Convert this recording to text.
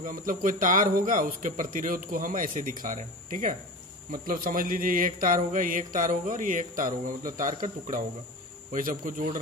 मतलब कोई तार होगा उसके प्रतिरोध को हम ऐसे दिखा रहे हैं, ठीक है। मतलब समझ लीजिए ये एक तार होगा, ये एक तार होगा और ये एक तार होगा, मतलब तार का टुकड़ा होगा, वही सबको जोड़।